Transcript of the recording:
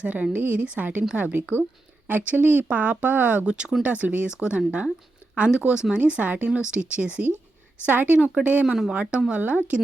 సరే అండి, ఇది satin fabric. Actually పాప గుచ్చుకుంటే అసలు వేసుకోదంట, అందుకోసమని సాటిన్లో స్టిచ్ చేసి, సాటిన్ ఒక్కటే మనం వాడటం వల్ల కింద.